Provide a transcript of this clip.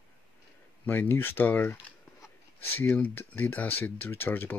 My Niustar sealed lead acid rechargeable